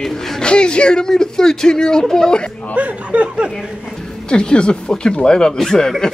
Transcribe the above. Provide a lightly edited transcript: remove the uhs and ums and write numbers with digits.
He's here to meet a 13-year-old boy. Dude, he has a fucking light on his head.